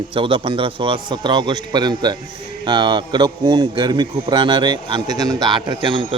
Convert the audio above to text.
14, 15, 16, 17 ऑगस्टपर्यंत कडक ऊन, गरमी खूप राहणार आहे आणि त्याच्यानंतर 18च्या नंतर.